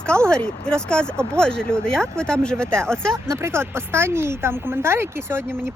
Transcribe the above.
Калгарі і розказує: "О Боже, люди, як ви там живете?" Оце, наприклад, останній там коментар, який сьогодні мені.